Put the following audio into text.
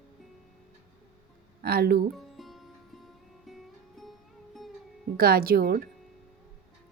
আলু, গাজর।